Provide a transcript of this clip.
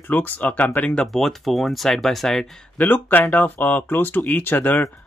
Looks comparing the both phones side by side, they look kind of close to each other.